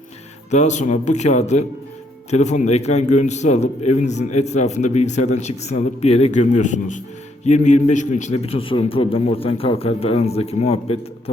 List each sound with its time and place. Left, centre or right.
0.5 s a man's voice: left